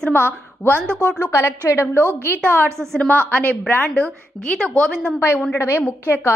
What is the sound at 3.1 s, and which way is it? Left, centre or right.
Speech, left.